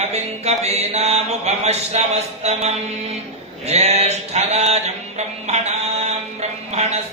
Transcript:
కవిం కవీనాముపమశ్రవస్తమం జ్యేష్ఠరాజం బ్రహ్మణాం బ్రహ్మణ.